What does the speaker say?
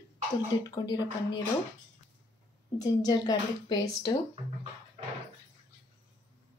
ತುರಿದಿಟ್ಕೊಂಡಿರೋ paneer, ginger garlic paste.